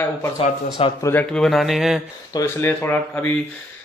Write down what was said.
ऊपर साथ साथ प्रोजेक्ट भी बनाने हैं, तो इसलिए थोड़ा अभी।